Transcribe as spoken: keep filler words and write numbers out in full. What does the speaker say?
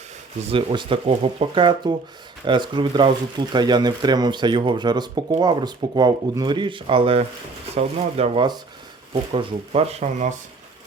З ось такого пакету. Е, Скажу відразу, тут я не втримався, його вже розпакував, розпакував одну річ, але все одно для вас покажу. Перша у нас.